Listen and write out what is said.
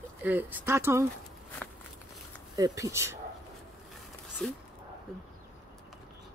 Starton peach. See?